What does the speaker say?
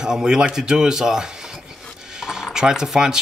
What you like to do is try to find